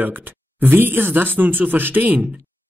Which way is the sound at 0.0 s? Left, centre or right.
Right.